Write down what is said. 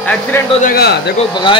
Accident हो जाएगा। देखो।